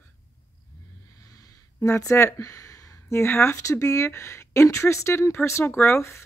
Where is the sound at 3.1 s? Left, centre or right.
Left.